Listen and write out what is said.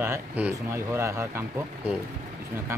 रहा है, सुनवाई हो रहा है हर काम को। इसमें काम।